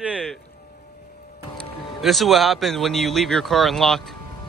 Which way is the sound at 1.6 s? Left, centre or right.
Centre.